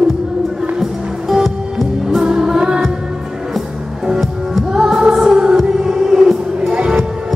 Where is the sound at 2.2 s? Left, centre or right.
Centre.